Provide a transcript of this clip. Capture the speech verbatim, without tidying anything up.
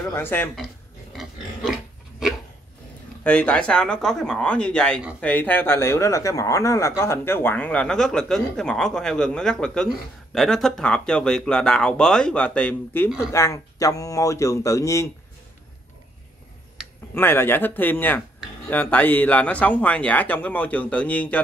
Các bạn xem. Thì tại sao nó có cái mỏ như vậy? Thì theo tài liệu đó là cái mỏ nó là có hình cái quặn, là nó rất là cứng, cái mỏ con heo rừng nó rất là cứng để nó thích hợp cho việc là đào bới và tìm kiếm thức ăn trong môi trường tự nhiên. Cái này là giải thích thêm nha. À, tại vì là nó sống hoang dã trong cái môi trường tự nhiên cho.